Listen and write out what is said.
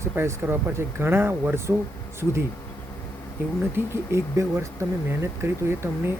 Sacrifice કરવા પડશે ઘણા વર્ષો સુધી. એવું નથી કે એક બે વર્ષ તમે મહેનત કરી તો એ તમને.